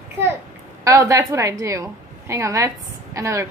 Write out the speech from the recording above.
Cook. Oh, that's what I do. Hang on, that's another.